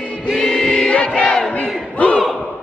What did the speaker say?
The Academy!